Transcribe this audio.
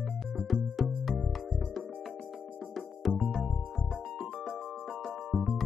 (no speech)